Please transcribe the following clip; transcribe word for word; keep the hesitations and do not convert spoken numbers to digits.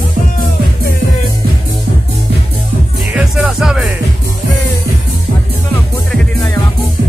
Miguel se la sabe. ¿Has visto los cutres que tienen ahí abajo?